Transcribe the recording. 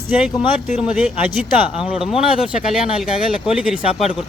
ஜெயக்குமார், திருமதி அஜிதா அவங்களோட 3வது வருஷ கல்யாண நாளுக்காக இல்லை கோழிக்கறி சாப்பாடு கொடுத்தாங்க.